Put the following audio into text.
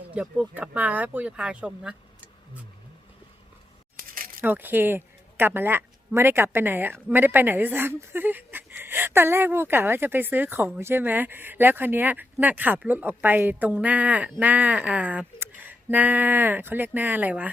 เดี๋ยวปูกลับมาแล้วปูจะพาชมนะ โอเค กลับมาแล้ว ไม่ได้กลับไปไหนอะไม่ได้ไปไหนด้วยซ้ำ ตอนแรกปูกะว่าจะไปซื้อของใช่ไหม แล้วคราวเนี้ยน่ะขับรถออกไปตรงหน้าเขาเรียกหน้าอะไรวะ